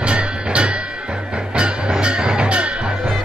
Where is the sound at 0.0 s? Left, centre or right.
Right.